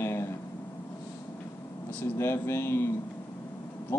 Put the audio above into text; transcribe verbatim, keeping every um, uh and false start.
Vocês devem... Vão